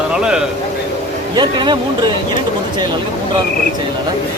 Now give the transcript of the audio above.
அதனால ஏற்கனவே 2 பொதுச் செயலாளர்கள், மூன்றாவது பொதுச் செயலாளர்.